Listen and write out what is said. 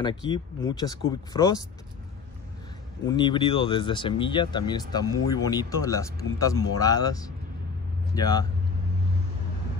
Aquí muchas Cubic Frost, un híbrido desde semilla, también está muy bonito, las puntas moradas, ya.